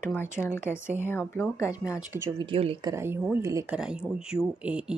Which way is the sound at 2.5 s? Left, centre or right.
Right.